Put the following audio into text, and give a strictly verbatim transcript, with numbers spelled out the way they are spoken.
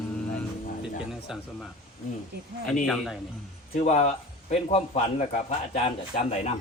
มเป็นเป็นจังซั่นส่วนมาก อืมอันนี้ จำได้นี่ ถือว่าเป็นความฝันแล้วก็พระอาจารย์ก็จำได้นำ